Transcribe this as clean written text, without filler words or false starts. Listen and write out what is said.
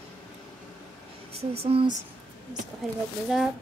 So let's go ahead and open it up.